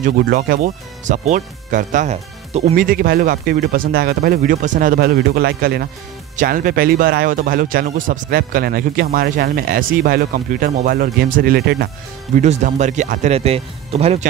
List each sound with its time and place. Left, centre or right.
0.0 s speech: right
12.4 s speech: right